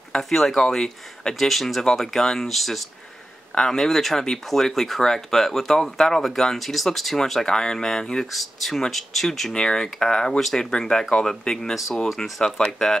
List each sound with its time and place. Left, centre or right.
0.1 s speech: centre
9.5 s speech: centre